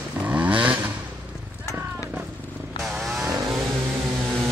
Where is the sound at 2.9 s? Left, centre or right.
Centre.